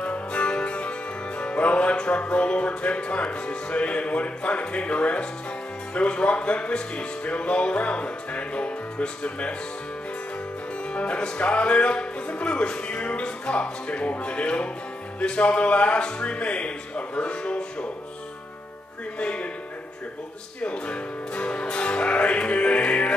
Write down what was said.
Well, that truck rolled over 10 times, they say, and when it finally came to rest, there was rock gut whiskey spilled all around the tangled, twisted mess. And the sky lit up with a bluish hue as the cops came over the hill. They saw the last remains of Herschel Schultz, cremated and triple distilled. You could hear